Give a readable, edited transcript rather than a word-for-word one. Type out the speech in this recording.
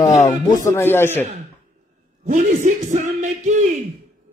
В мусорный ящик. Հունիսի 21-ին։